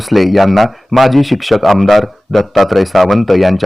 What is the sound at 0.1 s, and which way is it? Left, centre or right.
Speech, centre.